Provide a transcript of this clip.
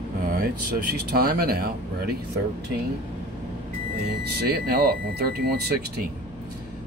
All right, so she's timing out. Ready? 13. And see it now, look, 113, 116.